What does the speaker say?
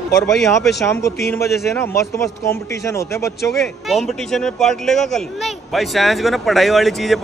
और भाई यहाँ पे शाम को 3 बजे से ना मस्त मस्त कंपटीशन होते हैं बच्चों के। कंपटीशन में पार्ट लेगा कल? नहीं। भाई साइंस को ना पढ़ाई वाली चीजें।